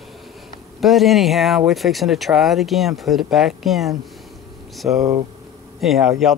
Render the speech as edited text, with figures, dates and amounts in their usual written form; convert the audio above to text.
But anyhow, we're fixing to try it again, put it back in. So anyhow, y'all.